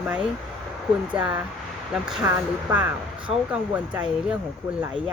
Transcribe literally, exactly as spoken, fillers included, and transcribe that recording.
ไหม คุณจะรำคาญหรือเปล่า เขากังวลใจในเรื่องของคุณหลายอย่าง